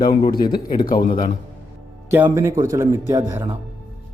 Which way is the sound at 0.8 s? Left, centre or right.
Left.